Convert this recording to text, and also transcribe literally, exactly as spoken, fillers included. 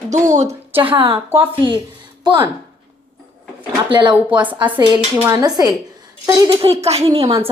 दूध, चहा, कॉफी. पण आपल्याला उपवास असेल किंवा नसेल तरी देखील काही नियमांचं.